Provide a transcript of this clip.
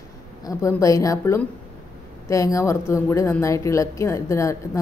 അപ്പം പൈനാപ്പിളും തേങ്ങ വറുത്തതും കൂടി നന്നായിട്ട് ഇളക്കി ഇതിന.